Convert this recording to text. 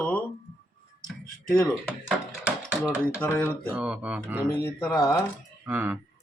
Steel ನೋಡ್ರಿ, ಈ ಥರ ಇರುತ್ತೆ. ನಿಮಗೆ ಈ ಥರ.